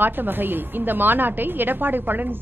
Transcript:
காட்டும் வகையில் இந்த மாநாட்டை எடப்பாடி.